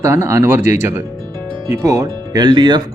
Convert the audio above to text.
അൻവർ ജയിച്ചത്. ഇപ്പോൾ LDF.